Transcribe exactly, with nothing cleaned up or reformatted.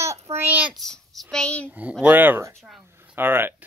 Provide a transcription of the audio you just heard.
France, Spain, wherever. All right.